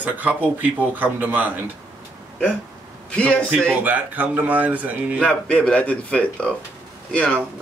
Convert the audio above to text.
A couple people come to mind. Yeah. PSA. Couple people that come to mind, is that what you mean? Not, yeah, but that didn't fit though. You know.